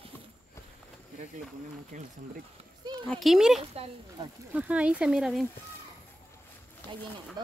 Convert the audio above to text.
Mira que lo ponemos aquí en la sombrita. Aquí, mire. Ajá, ahí se mira bien. Ahí vienen.